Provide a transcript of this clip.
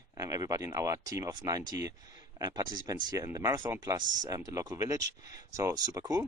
Everybody in our team of 90 participants here in the marathon, plus the local village. So super cool.